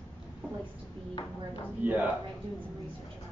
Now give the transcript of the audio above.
place to be and where those people are, right? Doing some research.